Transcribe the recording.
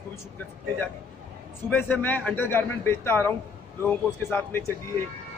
को भी शूट कर सकते हैं जाके। सुबह से मैं अंडरगारमेंट बेचता आ रहा हूँ लोगों को, उसके साथ में चड्डी है।